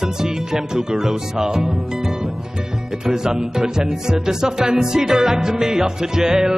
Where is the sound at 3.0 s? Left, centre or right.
Centre.